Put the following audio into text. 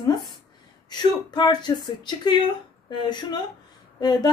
Şu parçası çıkıyor. Şunu daha